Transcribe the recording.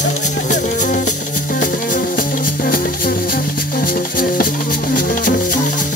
(no speech)